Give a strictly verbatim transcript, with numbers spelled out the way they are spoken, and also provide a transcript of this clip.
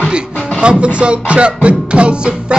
I'm so trapped because of.